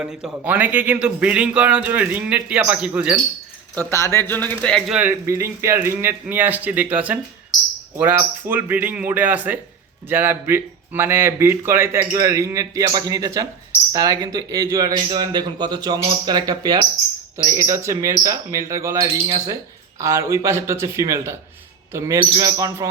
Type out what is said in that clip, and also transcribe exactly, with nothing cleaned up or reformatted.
নিতে হবে। অনেকে কিন্তু ব্রিডিং করানোর জন্য রিংনেক টিয়া পাখি খুঁজেন, তো তাদের জন্য কিন্তু একজোড়া ব্রিডিং পেয়ার রিংনেক নিয়ে আসছি। দেখতে পাচ্ছেন ওরা ফুল ব্রিডিং মোডে আছে। যারা মানে ব্রিড করাইতে একজোড়া রিংনেক টিয়া পাখি নিতে চান, তারা কিন্তু এই জোড়াটা নিতে পারেন। দেখুন কত চমৎকার একটা পেয়ার। তো এটা হচ্ছে মেলটা, মেলটার গলায় রিং আছে, আর ওই পাশেরটা হচ্ছে ফিমেলটা। তো male female confirm.